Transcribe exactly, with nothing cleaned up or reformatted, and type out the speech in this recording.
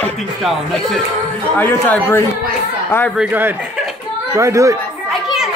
Things down. That's it. All right, your time, Bree. All right, Bree, go ahead. Go ahead, do it. I can't.